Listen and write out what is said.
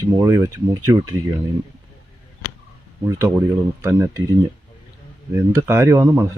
മുകളിൽ വെച്ച് മുറിച്ചു വിട്ടിരിക്കുകയാണ്. ഈ മുഴുത്ത കൊടികൾ തന്നെ തിരിഞ്ഞ് ഇതെന്ത് കാര്യമാണെന്ന് മനസ്സിലായി.